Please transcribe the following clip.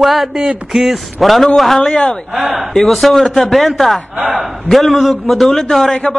Waa dhibkiis. War anigu waxaan la yaabay igu sawirta beenta ah. Galmudug ma dawladda hore ka.